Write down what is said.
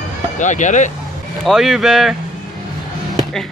Did I get it? All you, Bear.